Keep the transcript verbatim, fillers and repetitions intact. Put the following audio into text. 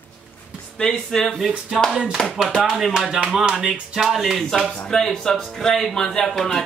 Stay safe. Next challenge tupatane majamaa, next challenge. Subscribe, subscribe manze ako na.